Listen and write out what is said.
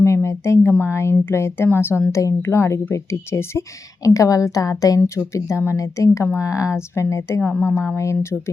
మేమైతే ఇంకా మా ఇంట్లో అయితే మా సొంత ఇంట్లో అడుగు పెట్టించేసి ఇంకా వాళ్ళ తాతయ్యని చూపిద్దామని అయితే ఇంకా మా హస్బెండ్ అయితే మా మామయ్యని.